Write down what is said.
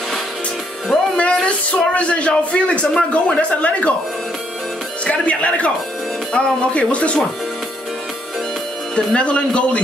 Bro, man, it's Suarez and João Felix. I'm not going. That's Atletico. It's got to be Atletico. Okay, what's this one? The Netherlands goalie.